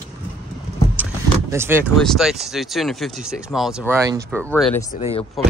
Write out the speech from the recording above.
This vehicle is stated to do 256 miles of range, but realistically you'll probably